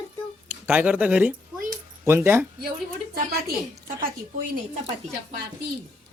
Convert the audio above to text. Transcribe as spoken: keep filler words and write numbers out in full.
काय करता घरी? कोणत्या? एवढी मोठी चपाती, चपाती, पोळी नाही, चपाती. चपाती.